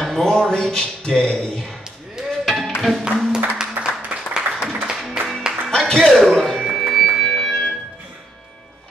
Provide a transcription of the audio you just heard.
More each day. Thank you.